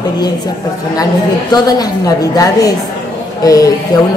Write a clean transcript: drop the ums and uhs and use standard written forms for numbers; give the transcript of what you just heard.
Experiencias personales de todas las navidades que a uno